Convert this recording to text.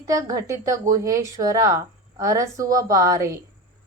ಘಟಿತ ಗುಹೇಶ್ವರ ಅರಸುವ ಬಾರೆ.